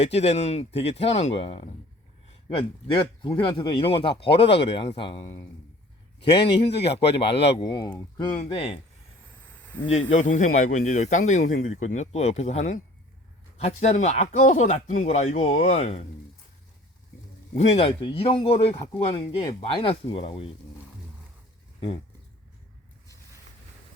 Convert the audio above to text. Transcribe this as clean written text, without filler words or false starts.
넷째대는 되게 태어난 거야. 그러니까 내가 동생한테도 이런 건 다 버려라 그래 항상. 괜히 힘들게 갖고 하지 말라고. 그러는데 이제 여기 동생 말고 이제 여기 쌍둥이 동생들 있거든요. 또 옆에서 하는 같이 자르면 아까워서 놔두는 거라 이걸. 무슨 얘기인지 알겠죠? 이런 거를 갖고 가는 게 마이너스인 거라 우리. 응.